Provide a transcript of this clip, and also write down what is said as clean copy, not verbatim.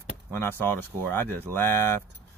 When I saw the score, I just laughed.